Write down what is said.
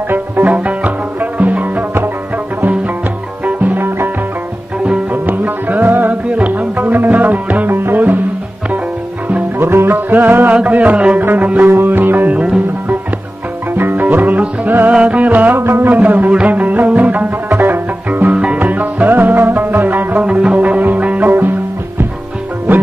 (no speech)